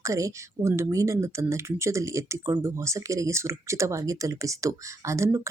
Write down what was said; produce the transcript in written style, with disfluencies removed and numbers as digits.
ಕೊಕ್ಕರೆ ಒಂದು ಮೀನನ್ನು ತನ್ನ ಚುಂಚದಲ್ಲಿ ಎತ್ತಿಕೊಂಡು ಹೊಸಕೆರೆಗೆ ಸುರಕ್ಷಿತವಾಗಿ ತಲುಪಿಸಿತು. ಅದನ್ನು.